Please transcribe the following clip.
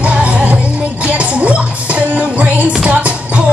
When it gets rough and the rain starts pouring.